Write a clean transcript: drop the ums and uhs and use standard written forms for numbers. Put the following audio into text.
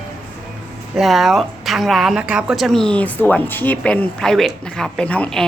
แล้วทางร้านนะครับก็จะมีส่วนที่เป็น private นะคะเป็นห้องแอ